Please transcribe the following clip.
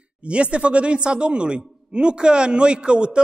Este făgăduința Domnului. Nu că noi căutăm.